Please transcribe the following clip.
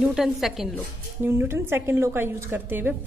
Newton second law. Newton second law का use करते हुए।